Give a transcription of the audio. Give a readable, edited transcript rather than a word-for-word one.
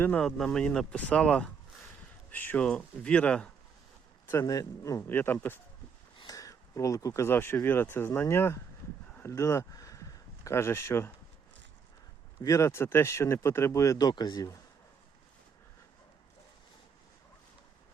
Людина одна мені написала, що віра це не. Ну, я там в ролику казав, що віра — це знання. Людина каже, що віра — це те, що не потребує доказів.